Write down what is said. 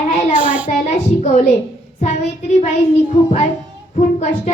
लिहायला वाचायला शिकवले. सावित्रीबाईंनी खूप खूप कष्ट.